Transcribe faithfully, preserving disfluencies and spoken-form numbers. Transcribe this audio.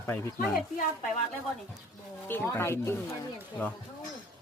ไปพลิกมา ไม่เห็นพี่ไปวัดได้บ่นี่ ปิ้นไปปิ้นมา เหรอ